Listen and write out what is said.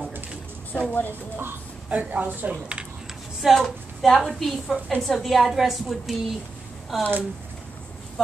So what is this? I'll show you. So that would be for, and so the address would be,